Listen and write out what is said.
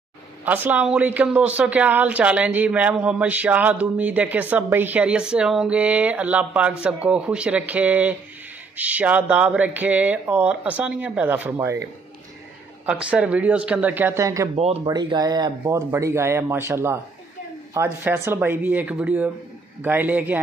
अस्सलाम वालेकुम दोस्तों, क्या हाल चाल हैं जी। मैं मोहम्मद शाहिद, उम्मीद है कि सब भाई खैरियत से होंगे। अल्लाह पाक सबको खुश रखे, शादाब रखे और आसानियाँ पैदा फरमाए। अक्सर वीडियोस के अंदर कहते हैं कि बहुत बड़ी गाय है, बहुत बड़ी गाय है, माशाल्लाह। आज फैसल भाई भी एक वीडियो गाय लेके आए।